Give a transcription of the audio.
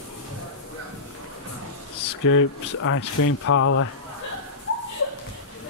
Scoops Ice Cream Parlour.